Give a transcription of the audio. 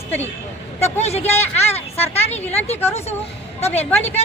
સ્ત્રી તો કોઈ જગ્યાએ આ સરકારની વિનંતી કરું છું તો મહેરબાની કરી.